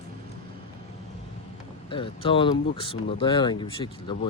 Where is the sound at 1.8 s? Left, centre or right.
Centre.